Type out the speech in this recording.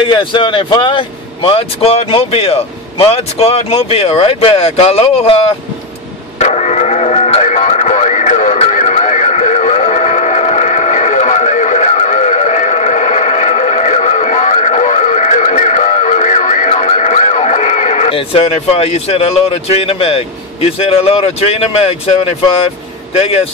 You 75, Mod Squad Mobile. Mod Squad Mobile, right back. Aloha. Hey, Mod Squad, you tell 03 in the mag, I said hello. You tell my neighbor down the road, I said hello, Mod Squad 075 over here reading on that smell. And 75, you said hello to Trina Meg. You said hello to Trina Meg, 75. Take it.